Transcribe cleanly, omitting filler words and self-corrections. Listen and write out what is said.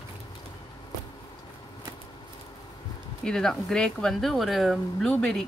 இதுதான் கிரேக்கு வந்து ஒரு ப்ளூபெர்ரி.